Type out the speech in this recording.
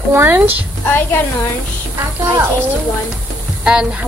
Orange? I got an orange. I tasted one. And